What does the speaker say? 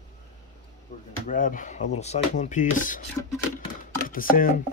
We're gonna grab a little cyclone piece, put this in.